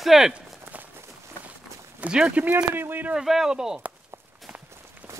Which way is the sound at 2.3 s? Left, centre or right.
Right.